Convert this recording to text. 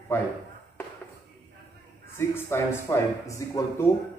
5. 6 times 5 is equal to